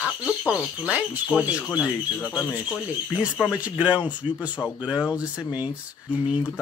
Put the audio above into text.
No ponto, né? No ponto de colheita, exatamente. De colheita. Principalmente grãos, viu, pessoal? Grãos e sementes. Domingo.